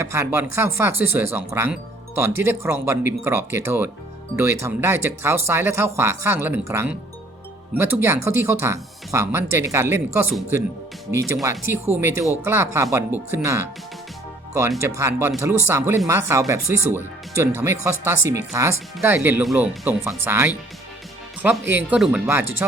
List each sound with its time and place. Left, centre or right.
0.0 s speech: centre
21.7 s speech: centre